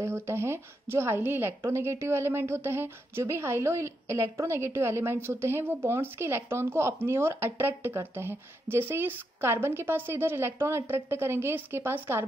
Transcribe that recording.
होते हैं जो highly electronegative element होते हैं। जो भी highly electronegative elements होते हैं वो बॉन्ड्स के इलेक्ट्रॉन को अपनी ओर अट्रैक्ट करते हैं। जैसे ही इस कार्बन के पास से इधर इलेक्ट्रॉन अट्रैक्ट करेंगे, इसके पास कार्बन।